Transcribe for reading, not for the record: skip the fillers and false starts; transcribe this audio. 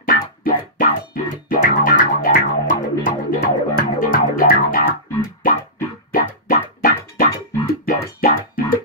(no speech)